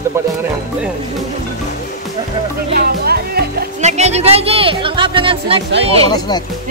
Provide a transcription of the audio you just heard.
Tempat yang aneh-aneh. Snacknya juga, Ji, lengkap dengan snack, Ji. Oh, mana snack?